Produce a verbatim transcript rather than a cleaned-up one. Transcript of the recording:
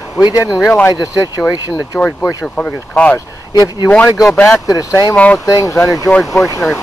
We didn't realize the situation that George Bush and Republicans caused. If you want to go back to the same old things under George Bush and the